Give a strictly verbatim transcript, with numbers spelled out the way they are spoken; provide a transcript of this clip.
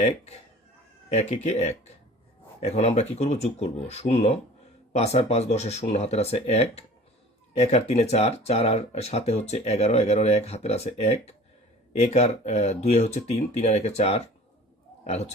এক, এক একে এক। এখন আমরা কি করব? যোগ করব। শূন্য, পাঁচ আর পাঁচ দশের শূন্য, হাতের আছে এক, এক আর তিনে চার, চার আর সাতে হচ্ছে এগারো, এগারোর এক হাতের আছে এক, এক আর দুয়ে হচ্ছে তিন, তিন আর একে চার, আর হচ্ছে।